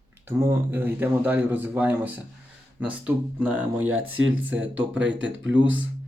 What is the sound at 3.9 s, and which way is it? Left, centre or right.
Speech, right.